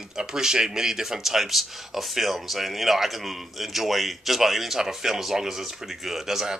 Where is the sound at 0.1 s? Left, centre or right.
Centre.